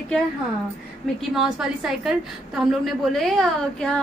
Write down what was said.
क्या है, हाँ मिकी माउस वाली साइकिल। तो हम लोग ने बोले क्या।